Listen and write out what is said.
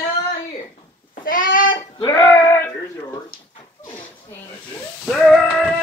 Hell out here. Seth! Here's yours. Thank you.